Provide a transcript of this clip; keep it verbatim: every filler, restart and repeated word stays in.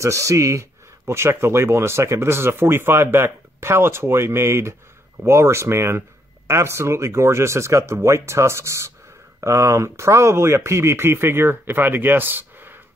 It's a C. We'll check the label in a second, but this is a forty-five back Palitoy made Walrus Man. Absolutely gorgeous. It's got the white tusks. Um, probably a P B P figure, if I had to guess.